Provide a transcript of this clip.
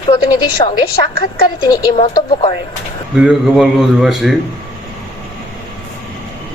প্রতিনিধির সঙ্গে সাক্ষাৎকারে তিনি এ মন্তব্য করেন। প্রিয় গোপালগঞ্জবাসী,